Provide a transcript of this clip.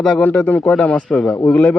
আধা ঘন্টায় তুমি কয়টা মাছ পাইবা? ওইগুলাই।